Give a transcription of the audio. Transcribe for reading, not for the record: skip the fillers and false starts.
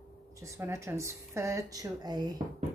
Just want to transfer to a